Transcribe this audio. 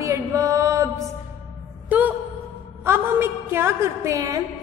Adverbs. तो अब हम एक क्या करते हैं?